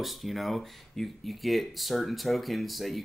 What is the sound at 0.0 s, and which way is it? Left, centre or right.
Speech, centre.